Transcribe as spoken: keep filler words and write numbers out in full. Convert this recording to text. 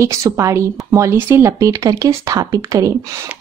एक सुपारी मौली से लपेट करके स्थापित करें।